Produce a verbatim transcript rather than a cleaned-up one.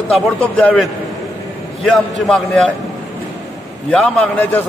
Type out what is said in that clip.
ताबडतोब द्यावेत ही आमची मागणी आहे. या मागण्याच्या.